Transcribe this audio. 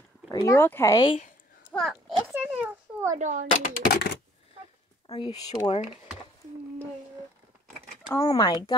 Are you okay? Mom, it's a little hard on me. Are you sure? No. Oh my God.